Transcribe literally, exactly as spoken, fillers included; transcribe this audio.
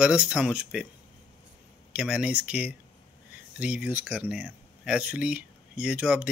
फ़र्ज़ था मुझ पे कि मैंने इसके रिव्यूज़ करने हैं। एक्चुअली ये जो आप।